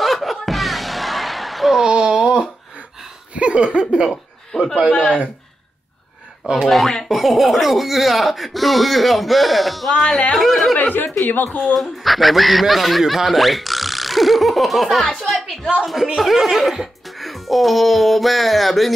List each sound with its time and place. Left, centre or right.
0.0 s music: centre
1.8 s a sound: centre
3.3 s a sound: right
4.5 s a man's voice: centre
6.7 s speech: centre
9.9 s speech: left
10.3 s speech: centre
10.8 s speech: left
11.7 s speech: centre